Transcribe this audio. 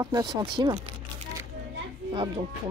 29 centimes. Hop, donc pour